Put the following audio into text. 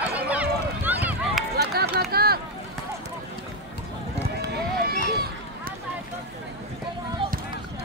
Block up, block up.